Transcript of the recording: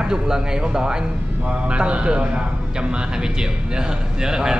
Áp dụng là ngày hôm đó anh tăng trưởng 120 triệu, nhớ là.